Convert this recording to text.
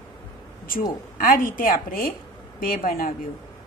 જુઓ, આ રીતે આપણે બે બનાવ્યું.